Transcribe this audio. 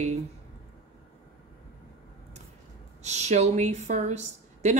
Show me first. They're